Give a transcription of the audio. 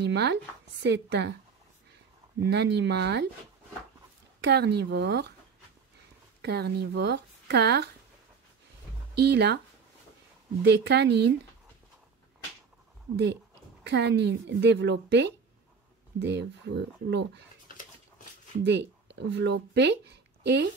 C'est un animal carnivore, car il a des canines développées et.